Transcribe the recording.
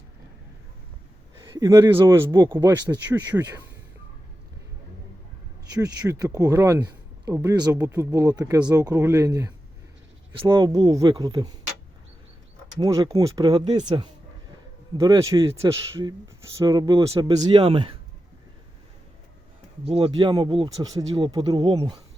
І нарізав ось збоку, бачите, чуть-чуть. Чуть-чуть таку грань обрізав, бо тут було таке заокруглення. І, слава Богу, викрутив. Може, комусь пригодиться. До речі, це ж все робилося без ями. Була б яма, було б це все діло по-другому.